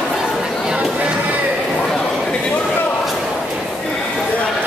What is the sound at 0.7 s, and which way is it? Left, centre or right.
Music, right.